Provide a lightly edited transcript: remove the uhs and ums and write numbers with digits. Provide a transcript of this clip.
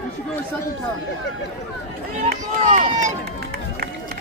You should go a second time.